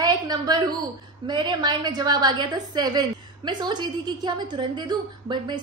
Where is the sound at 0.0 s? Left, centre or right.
Centre.